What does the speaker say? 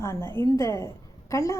ஆனால் இந்த கள்ளா.